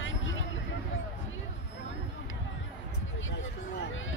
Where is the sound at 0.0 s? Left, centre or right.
Left.